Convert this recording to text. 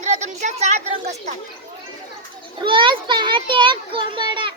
इंद्रधनुष्यात सात रंग असतात. रोज पहाटे कोंबडा.